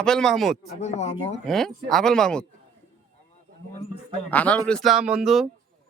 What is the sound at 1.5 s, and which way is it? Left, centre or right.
Speech, centre.